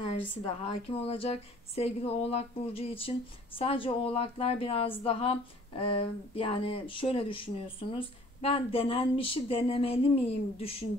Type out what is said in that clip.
Enerjisi de hakim olacak sevgili Oğlak Burcu için. Sadece Oğlaklar biraz daha yani şöyle düşünüyorsunuz. Ben denenmişi denemeli miyim düşüncesi.